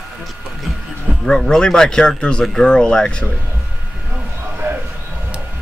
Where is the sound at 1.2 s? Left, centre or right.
Centre.